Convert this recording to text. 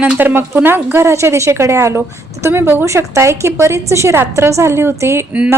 नंतर मग पुन्हा घराच्या दिशेकडे आलो. तर तुम्ही बघू शकताय की बरीच अशी रात्र झाली होती.